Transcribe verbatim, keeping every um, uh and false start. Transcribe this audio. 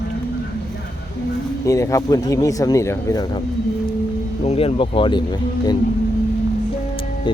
นี่นะครับพื้นที่มีสำนิทนะครับพี่น้องครับ โรงเรียนบ่ขอเล่นไหมเล่น